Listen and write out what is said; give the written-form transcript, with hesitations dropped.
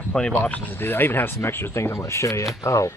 Plenty of options to do that. I even have some extra things I'm going to show you. Oh.